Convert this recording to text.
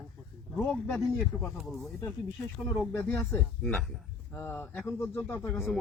রোগ ব্যাধি নিয়ে একটু কথা বলবো। এটার কি বিশেষ কোনো রোগ ব্যাধি আছে? না না। এখন পর্যন্ত আপনার কাছে?